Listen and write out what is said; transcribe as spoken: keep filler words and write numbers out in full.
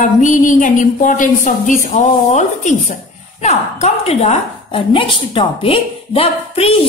Meaning and importance of this, all the things. Now come to the uh, next topic, the pre.